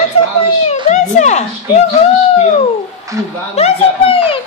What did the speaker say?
Dança, Uhul! Pularam do viaduto.